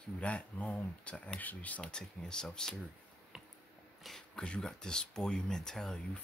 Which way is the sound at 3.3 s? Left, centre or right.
Centre.